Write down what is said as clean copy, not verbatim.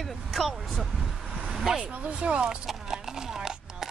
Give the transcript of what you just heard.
Even colors. Marshmallows are awesome. I'm a marshmallow.